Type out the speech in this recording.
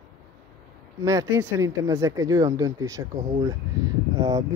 Mert én szerintem ezek egy olyan döntések, ahol